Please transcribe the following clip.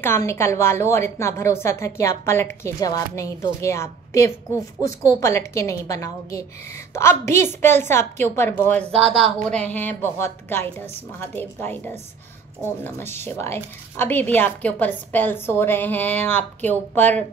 काम निकलवा लो और इतना भरोसा था कि आप पलट के जवाब नहीं दोगे, आप बेवकूफ़ उसको पलट के नहीं बनाओगे। तो अब भी स्पेल्स आपके ऊपर बहुत ज़्यादा हो रहे हैं, बहुत। गाइडस महादेव गाइडस, ओम नमः शिवाय। अभी भी आपके ऊपर स्पेल्स हो रहे हैं, आपके ऊपर।